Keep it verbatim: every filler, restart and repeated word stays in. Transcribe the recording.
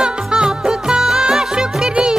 आपका शुक्रिया।